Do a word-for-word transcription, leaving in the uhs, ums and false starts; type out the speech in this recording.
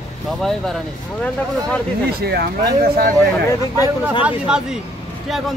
সবাই ভাড়া নিছে। আমরা কোনো ছাড় দিছি না। আমরা ছাড় দেই না।